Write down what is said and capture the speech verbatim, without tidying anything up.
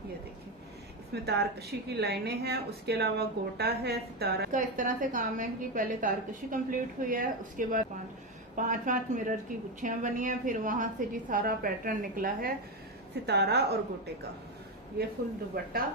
ये देखिए, इसमें तारकशी की लाइनें हैं, उसके अलावा गोटा है, सितारा का इस तरह से काम है कि पहले तारकशी कंप्लीट हुई है, उसके बाद पांच पांच पांच मिरर की गुच्छियां बनी है, फिर वहां से जी सारा पैटर्न निकला है सितारा और गोटे का। ये फुल दुपट्टा।